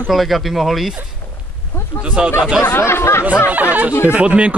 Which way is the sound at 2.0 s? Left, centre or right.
Centre.